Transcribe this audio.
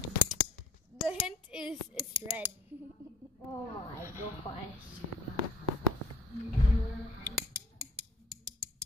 The hint is it's red. Oh my gosh.